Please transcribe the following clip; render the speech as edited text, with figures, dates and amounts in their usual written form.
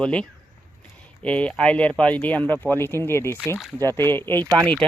বলি, এই আইলের পাশ দিয়ে আমরা পলিথিন দিয়ে দিচ্ছি যাতে এই পানিটা।